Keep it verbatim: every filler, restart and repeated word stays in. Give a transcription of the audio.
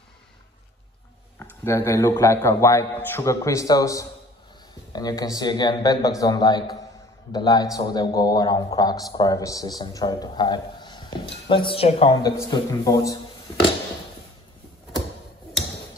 They, they look like a white sugar crystals. And you can see again, bed bugs don't like the light, so they'll go around cracks, crevices and try to hide. Let's check on the skirting boards.